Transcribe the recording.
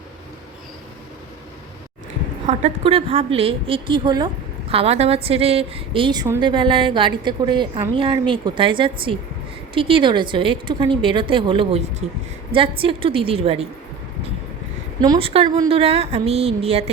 হঠাৎ করে ভাবলে এ কি হলো, খাওয়া দাওয়া ছেড়ে এই সন্ধেবেলায় গাড়িতে করে আমি আর মেয়ে কোথায় যাচ্ছি? ঠিকই ধরেছ, একটুখানি বেরোতে হলো বই কি, যাচ্ছি একটু দিদির বাড়ি। নমস্কার বন্ধুরা, আমি ইন্ডিয়া থেকে।